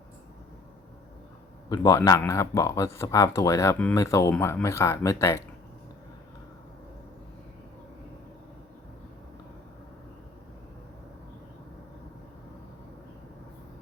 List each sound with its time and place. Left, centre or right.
1.7 s speech: centre